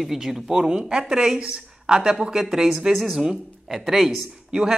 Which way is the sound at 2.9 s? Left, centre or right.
Centre.